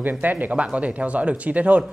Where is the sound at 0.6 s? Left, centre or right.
Right.